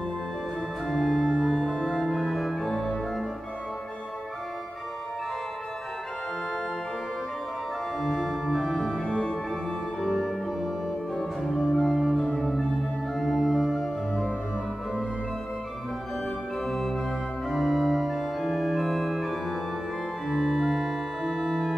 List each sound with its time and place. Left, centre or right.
0.8 s organ: centre
1.4 s music: centre
2.0 s organ: centre
2.6 s music: centre
8.0 s organ: centre
9.0 s music: centre
10.0 s music: centre
13.1 s organ: centre
13.4 s music: centre
16.6 s organ: centre